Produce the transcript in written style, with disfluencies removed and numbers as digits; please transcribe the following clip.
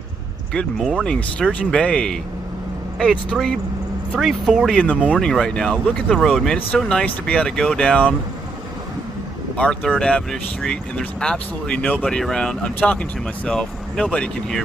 Good morning, Sturgeon Bay. Hey, it's 3:40 in the morning right now. Look at the road, man. It's so nice to be able to go down our 3rd Avenue Street and there's absolutely nobody around. I'm talking to myself. Nobody can hear.